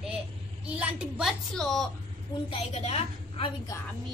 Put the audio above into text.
ఇలాంటి బస్లో ఉంటాయి కదా, అవి.